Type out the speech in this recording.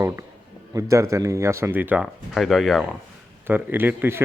विद्यार्थ्यांनी या संधीचा फायदा घ्यावा. तर इलेक्ट्रिशियन.